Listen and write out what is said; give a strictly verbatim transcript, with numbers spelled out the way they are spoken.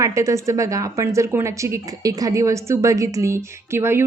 वाटत असतं बघा, आपण जर कोणाची एखादी वस्तू बघितली किंवा.